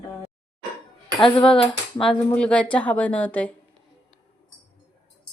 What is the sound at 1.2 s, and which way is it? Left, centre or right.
Speech, left.